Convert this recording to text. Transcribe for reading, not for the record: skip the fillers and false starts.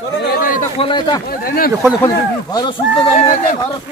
यता खोल, यता। खोले खोले। घर सुत्न जानु।